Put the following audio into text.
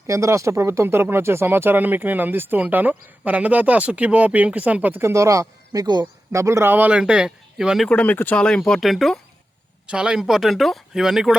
కేంద్ర రాష్ట్ర ప్రభుత్వం తరపున వచ్చే సమాచారాన్ని మీకు నేను అందిస్తూ ఉంటాను. మరి అన్నదాత సుఖీభవ పిఎం కిసాన్ పథకం ద్వారా మీకు డబ్బులు రావాలంటే ఇవన్నీ కూడా మీకు చాలా ఇంపార్టెంట్, చాలా ఇంపార్టెంట్. ఇవన్నీ కూడా.